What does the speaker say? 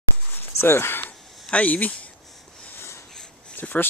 So, hi Evie. It's your first